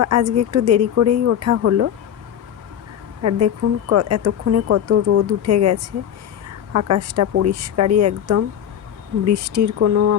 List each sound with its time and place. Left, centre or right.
0.0 s speech: right
3.2 s speech: right